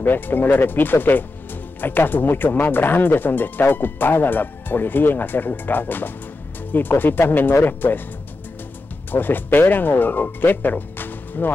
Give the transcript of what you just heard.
Vez, como le repito que hay casos mucho más grandes donde está ocupada la policía en hacer sus casos, ¿va? Y cositas menores, pues, o se esperan o qué, pero no.